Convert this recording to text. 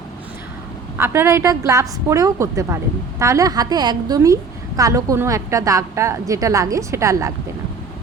আপনারা এটা গ্লাভস পরেও করতে পারেন, তাহলে হাতে একদমই কালো কোনো একটা দাগটা যেটা লাগে সেটা আর লাগবে না।